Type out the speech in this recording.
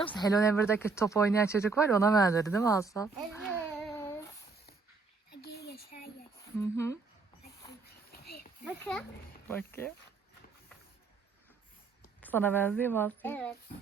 Hello Neighbor'daki top oynayan çocuk var ya, ona benzedi değil mi Asaf? Evet. Gel gel gel. Hı. Bakın. Bakayım. Sana benziyor mu Asya? Evet.